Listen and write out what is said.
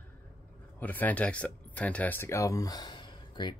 What a fantastic, fantastic album. Great.